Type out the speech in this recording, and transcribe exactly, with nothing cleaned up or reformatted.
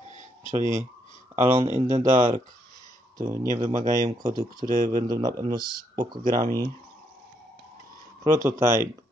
Czyli Alone in the Dark. To nie wymagają kodu, które będą na pewno spoko grami. Prototype.